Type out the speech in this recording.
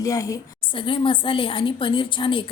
आहे. सगळे मसाले आणि पनीर छान.